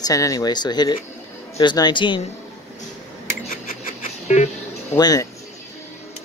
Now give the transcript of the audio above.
10 anyway, so hit it. There's 19. Win it.